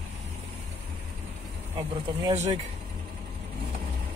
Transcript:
Obrotomierzyk.